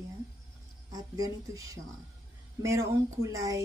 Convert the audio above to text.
At ganito siya. Merong kulay.